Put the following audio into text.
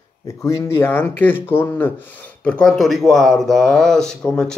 E quindi anche per quanto riguarda, siccome c'è